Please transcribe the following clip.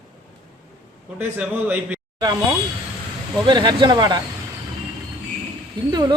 కొట్టేసేమో అయిపోయింది. గ్రామం ఒవేరు హరిజనవాడ. హిందువులు.